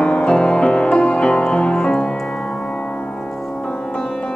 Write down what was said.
(no speech)